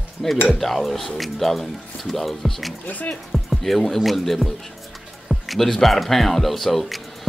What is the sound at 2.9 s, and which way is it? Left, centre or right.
Speech, left.